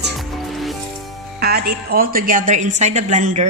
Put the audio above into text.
Add it all together inside the blender.